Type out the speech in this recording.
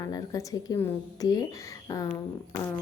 জানালার কাছে গিয়ে মুখ দিয়ে।